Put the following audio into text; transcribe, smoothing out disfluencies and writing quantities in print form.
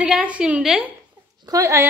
Gel şimdi. Koy ayağını.